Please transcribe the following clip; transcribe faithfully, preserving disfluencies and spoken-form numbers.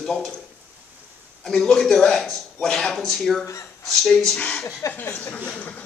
Adultery. I mean, look at their ads. What happens here stays here.